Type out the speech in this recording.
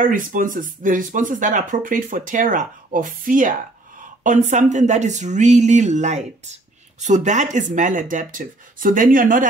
Responses, the responses that are appropriate for terror or fear, on something that is really light. So that is maladaptive. So then you're not